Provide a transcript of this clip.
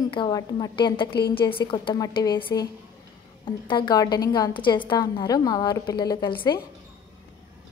ఇంకా వాటి మట్టి అంతా క్లీన్ చేసి కొత్త మట్టి వేసి అంతా గార్డెనింగ్ అంతా చేస్తూ ఉన్నారు మా వారు పిల్లలు కలిసి.